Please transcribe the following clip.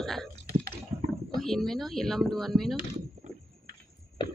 ค่ะ โอ้เห็นไหมเนาะเห็นลำดวนไหมเนาะ